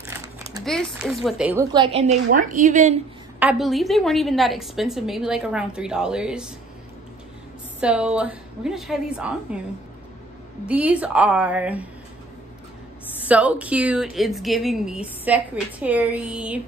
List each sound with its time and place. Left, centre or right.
0.7 s a woman's voice: centre; by 3.0 s right
3.3 s a woman's voice: centre
7.8 s a woman's voice: centre
10.7 s a woman's voice: centre
13.2 s a woman's voice: centre